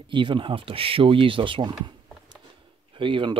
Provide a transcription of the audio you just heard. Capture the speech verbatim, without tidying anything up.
Even have to show you this one. Who even